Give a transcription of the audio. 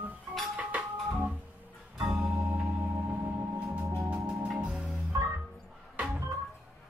(no speech)